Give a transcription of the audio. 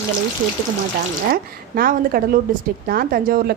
அளவு சேர்த்துக்க மாட்டாங்க. நான் வந்து கடலூர் டிஸ்ட்ரிக்ட் தான், தஞ்சாவூரில்.